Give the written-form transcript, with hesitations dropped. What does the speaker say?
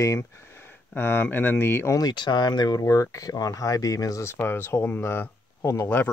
Beam. And then the only time they would work on high beam is if I was holding the lever.